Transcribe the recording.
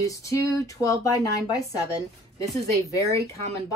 Use two 12 by 9 by 7. This is a very common